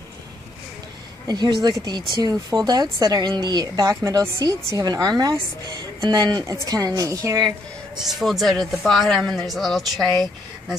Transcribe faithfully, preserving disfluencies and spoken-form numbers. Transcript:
And here's a look at the two fold-outs that are in the back middle seats. You have an armrest, and then it's kinda neat here. It just folds out at the bottom, and there's a little tray. And there's